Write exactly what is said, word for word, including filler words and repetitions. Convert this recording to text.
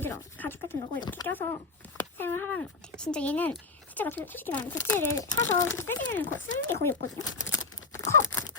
가죽 같은 거고 이렇게 껴서 사용을 하라는 것 같아요. 진짜 얘는 제가 솔직히 말하면 굿즈를 사서 쓰기는 거, 쓰는 게 거의 없거든요. 그 컵!